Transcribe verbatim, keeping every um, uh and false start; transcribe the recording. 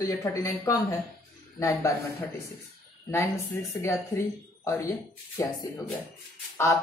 तो ये thirty nine कम है, नाइन बार में thirty six, nine में सिक्स गया थ्री और ये कैंसिल हो गया। आप।